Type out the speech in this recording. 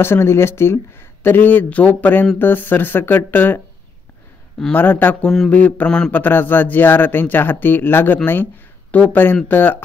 आश्वासनं दिली असतील तरी जोपर्यंत सरसकट मराठा कुणबी प्रमाणपत्राचा GR त्यांच्या हाती लागत नाही तोपर्यंत.